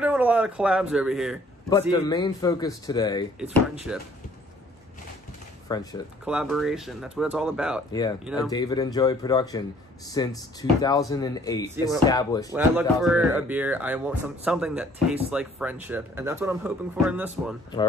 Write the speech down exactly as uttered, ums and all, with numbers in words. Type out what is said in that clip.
Doing a lot of collabs over here. See, But the main focus today, it's friendship. Friendship. Collaboration. That's what it's all about. Yeah. You know? A David and Joey production since two thousand eight. See, established. When, when I look for a beer, I want some, something that tastes like friendship, and that's what I'm hoping for in this one. All